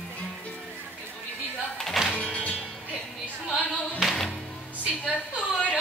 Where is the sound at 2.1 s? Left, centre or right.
Left.